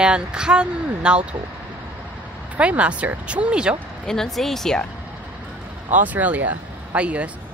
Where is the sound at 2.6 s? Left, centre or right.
Centre.